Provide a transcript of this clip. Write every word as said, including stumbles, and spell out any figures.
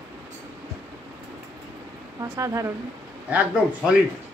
অসাধারণ, একদম সলিড।